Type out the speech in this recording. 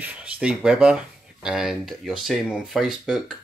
Steve Webber, and you'll see him on Facebook.